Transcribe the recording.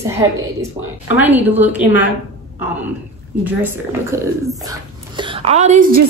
To have it at this point. I might need to look in my dresser because all this just